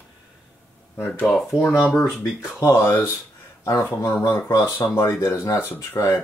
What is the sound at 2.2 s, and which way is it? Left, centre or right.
Speech, left.